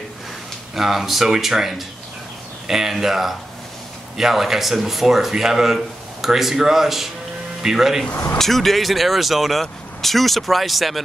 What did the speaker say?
So we trained. And yeah, like I said before, if you have a Gracie Garage, be ready. 2 days in Arizona, 2 surprise seminars.